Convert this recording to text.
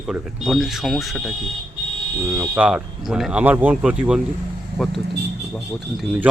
করে ফেলতে। বোনের সমস্যাটা কি? কার? বোনের। আমার বোন প্রতিবন্ধী। কতদিন বা প্রথম থেকে?